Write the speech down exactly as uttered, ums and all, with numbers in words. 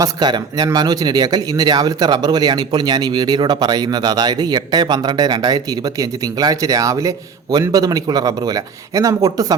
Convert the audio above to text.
നമസ്കാരം, ഞാൻ മനോജ് നെടിയാക്കൽ. ഇന്ന് രാവിലത്തെ റബ്ബർ വിലയാണ് ഇപ്പോൾ ഞാൻ ഈ വീഡിയോയിലൂടെ പറയുന്നത്. അതായത് എട്ട് പന്ത്രണ്ട് രണ്ടായിരത്തി ഇരുപത്തി അഞ്ച് തിങ്കളാഴ്ച രാവിലെ ഒൻപത് മണിക്കുള്ള റബ്ബർ വില. എന്നാൽ നമുക്ക് ഒട്ടും.